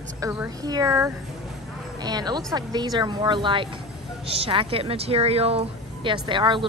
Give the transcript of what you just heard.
Over here, and it looks like these are more like shacket material. Yes, they are a little